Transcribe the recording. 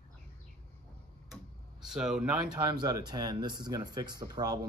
So 9 times out of 10, this is going to fix the problem.